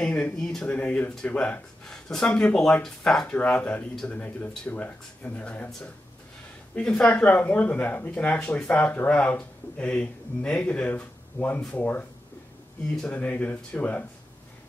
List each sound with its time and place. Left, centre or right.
0.0 s speech: centre
1.9 s speech: centre
6.7 s speech: centre
13.1 s speech: left